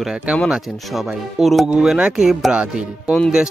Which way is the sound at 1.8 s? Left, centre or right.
Centre.